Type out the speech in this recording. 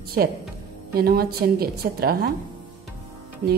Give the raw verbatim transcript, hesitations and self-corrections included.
Chet. Yanonga chen ge chet raha.